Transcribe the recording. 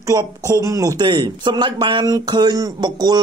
ជាប់ឃុំនោះទេ។ សម្ដេចបានឃើញបុគ្គល